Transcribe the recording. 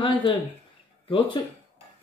Either go to.